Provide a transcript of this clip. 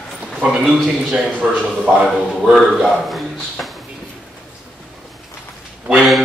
From the New King James Version of the Bible, the Word of God reads, When